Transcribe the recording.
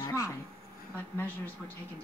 Action. But measures were taken.